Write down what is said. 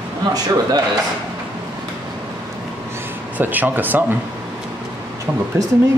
I'm not sure what that is. It's a chunk of something. Chunk of piston maybe?